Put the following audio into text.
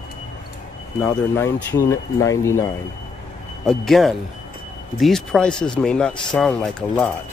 Now they're $19.99. Again, these prices may not sound like a lot.